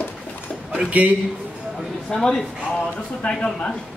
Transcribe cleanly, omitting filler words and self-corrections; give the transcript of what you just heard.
अरू केही? जस्तो टाइटलमा।